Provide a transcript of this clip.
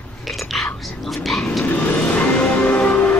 Get out of bed.